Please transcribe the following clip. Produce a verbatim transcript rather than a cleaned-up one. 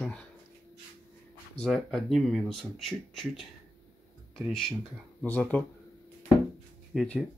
За одним минусом чуть-чуть трещинка. Но зато эти.